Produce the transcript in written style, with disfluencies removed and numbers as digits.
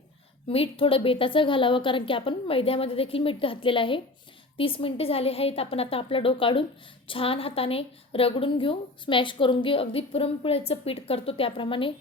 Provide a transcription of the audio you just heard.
मीठ थोडं बेताचं घालावं, कारण की आपण मैद्यामध्ये देखील मीठ घातलेलं आहे. 30 मिनटे झाले आहेत. आपण आता आपला डो काढून छान हाताने रगडून घेऊ, स्मॅश करून घेऊ, अगदी पुरणपोळीचं पीठ करतो त्याप्रमाणे.